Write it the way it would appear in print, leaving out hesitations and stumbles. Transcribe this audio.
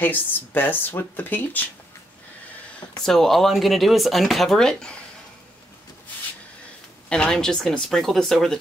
Tastes best with the peach. So all I'm going to do is uncover it, and I'm just going to sprinkle this over the